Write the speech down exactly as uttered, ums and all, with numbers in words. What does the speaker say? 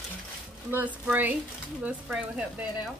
A little spray. A little spray will help that out.